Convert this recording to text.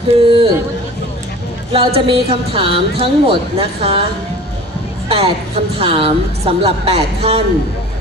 คือ เราจะมีคำถามทั้งหมดนะคะ 8 คำถามสำหรับ 8 ท่าน